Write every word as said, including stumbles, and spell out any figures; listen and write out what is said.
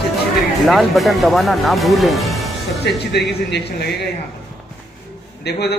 लाल button दबाना ना भूलें। सबसे अच्छी तरीके से इंजेक्शन लगेगा यहाँ पर। देखो इधर।